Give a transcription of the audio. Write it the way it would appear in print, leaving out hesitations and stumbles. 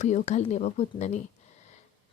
యోగాలను ఇవ్వబోతుందని.